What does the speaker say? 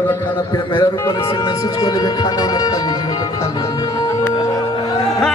खाना पीना मेरा रुकल से मैसेज कर लेबे, खाना वाना खा लीजिए तो खा लीजिए।